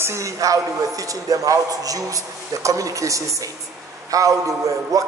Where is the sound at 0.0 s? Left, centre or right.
Right.